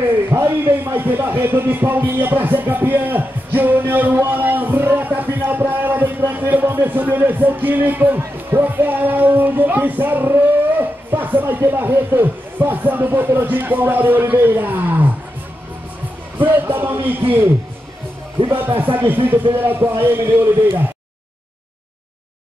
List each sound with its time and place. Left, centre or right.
0.3 s speech: right
16.3 s speech: right
18.6 s speech: right